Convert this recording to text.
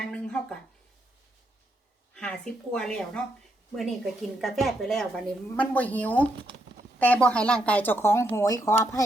หนึ่งเฮาก็50กว่าแล้วเนาะมื้อนี้ก็กินกาแฟไปแล้วบัดนี้มันบ่หิว แต่บ่ให้ร่างกายเจ้าของโหยขออภัย